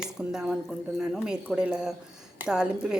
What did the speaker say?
వేసుకుందాం అనుకుంటున్నాను. మీరు కూడా ఇలా తాలింపు.